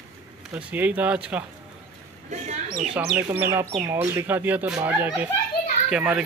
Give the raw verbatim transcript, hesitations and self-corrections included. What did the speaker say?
बस यही था आज का। और सामने तो मैंने आपको माहौल दिखा दिया था बाहर जाके कि हमारे।